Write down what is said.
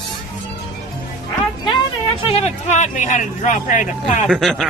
No, they actually haven't taught me how to draw Perry the Platypus.